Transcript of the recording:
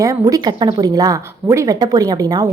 முடி கட் பண்ண போறீங்களா, முடி வெட்ட போறீங்க அப்படின்னா.